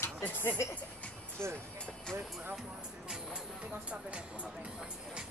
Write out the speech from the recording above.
They're gonna stop at that.